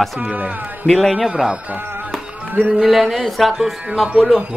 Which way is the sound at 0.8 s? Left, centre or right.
Centre.